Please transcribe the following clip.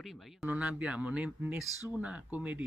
Prima. Non abbiamo nessuna, come dire,